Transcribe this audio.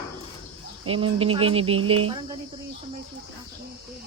Ayun mo yung binigay ni Billy. Parang ganito rin sa may susi ata nito.